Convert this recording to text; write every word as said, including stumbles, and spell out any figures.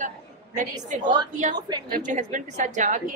मैंने इस पे वर्क किया, मैं अपने हस्बैंड के साथ जाके।